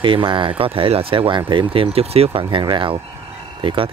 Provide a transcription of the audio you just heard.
Khi mà có thể là sẽ hoàn thiện thêm chút xíu phần hàng rào thì có.